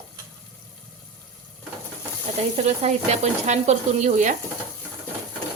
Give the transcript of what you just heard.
आता हे सगळं साहित्य आपण छान परतून घेऊया.